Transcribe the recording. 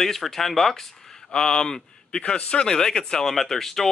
These for 10 bucks, because certainly they could sell them at their store.